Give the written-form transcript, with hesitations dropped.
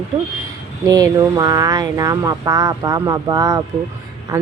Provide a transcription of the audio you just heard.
నేను, మా ఆయన, మా పాప, మా బాబు.